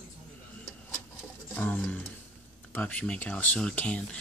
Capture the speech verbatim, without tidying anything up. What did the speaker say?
Um, pipes you make out of soda can.